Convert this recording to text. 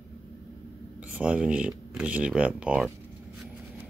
5 individually wrapped bars.